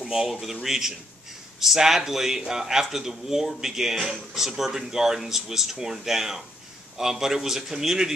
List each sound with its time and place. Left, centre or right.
0.0 s a man's voice: centre